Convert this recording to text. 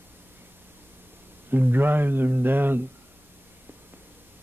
And drive them down.